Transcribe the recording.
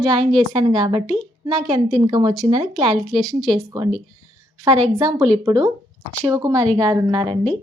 Join చేశాను కాబట్టి నాకు ఎంత ఇన్కమ్ వచ్చిందని క్యాలిక్యులేషన్ చేసుకోండి. ఫర్ ఎగ్జాంపుల్ ఇప్పుడు శివకుమారి గారు ఉన్నారండి.